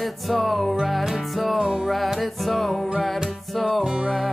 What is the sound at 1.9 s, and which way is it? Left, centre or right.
Music, centre.